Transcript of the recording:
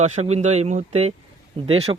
দর্শকবৃন্দ, এই মুহূর্তে দেশ ও